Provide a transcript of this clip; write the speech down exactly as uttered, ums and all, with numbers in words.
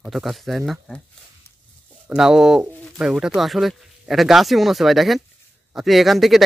অত কাছে যায় না। হ্যাঁ? না ও ভাই, ওটা তো আসলে একটা গাছই মনে হচ্ছে ভাই। দেখেন আপনি এখান থেকে।